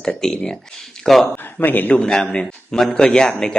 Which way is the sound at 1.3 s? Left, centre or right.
Left.